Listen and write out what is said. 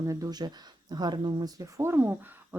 Не дуже гарну мислеформу.